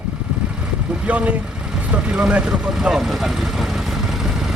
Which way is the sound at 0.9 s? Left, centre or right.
Centre.